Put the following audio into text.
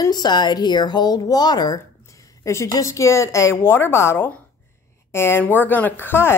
Inside here, hold water, is you just get a water bottle, and we're going to cut.